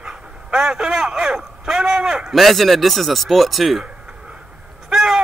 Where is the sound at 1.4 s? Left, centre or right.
Centre.